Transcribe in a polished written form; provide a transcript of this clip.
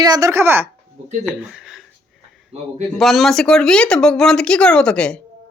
আদর খাবা? বদমাশি করবি তো বকবো না তো কি করবো তোকে?